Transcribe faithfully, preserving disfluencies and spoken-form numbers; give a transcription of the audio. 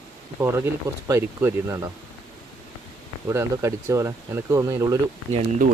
പുറകിൽ കുറച്ച് പരിക്ക് പറ്റിയിട്ടുണ്ടോ? ഇവിടെ എന്തോ കടിച്ച പോലെ എനിക്ക് തോന്നുന്നു. ഇതിനുള്ളൊരു ഞണ്ട്.